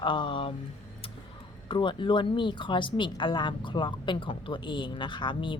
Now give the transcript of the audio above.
ล้วนมี Cosmic Alarm Clock เป็นของตัวเองนะคะ มี